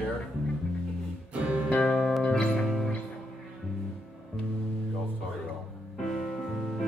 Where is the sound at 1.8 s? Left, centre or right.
Centre.